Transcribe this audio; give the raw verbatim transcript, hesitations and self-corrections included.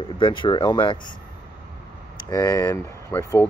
Adventure L MAX and my fold.